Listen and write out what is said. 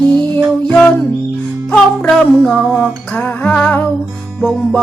หี่ยวย่น ผมเริ่มงอกขาว บ่งบ